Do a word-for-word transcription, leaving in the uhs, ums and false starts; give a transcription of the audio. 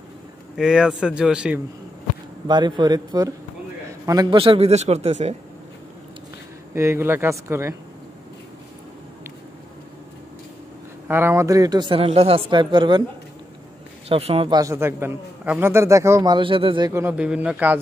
এই আছে জসিম, বাড়ি ফরিদপুর, অনেক বছর বিদেশ করতেছে, এইগুলা কাজ করে। আর আমাদের ইউটিউব চ্যানেলটা সাবস্ক্রাইব করবেন, সবসময় পাশে থাকবেন। আপনাদের দেখাবো মালয়েশিয়াতে যে কোনো বিভিন্ন কাজ।